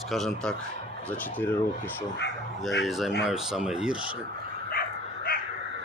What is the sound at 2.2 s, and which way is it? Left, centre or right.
Dog, left.